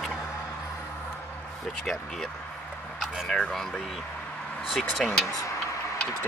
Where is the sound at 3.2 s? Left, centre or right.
Centre.